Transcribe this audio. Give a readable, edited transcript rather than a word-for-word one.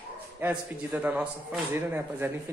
É a despedida da nossa fanzeira, né, rapaziada?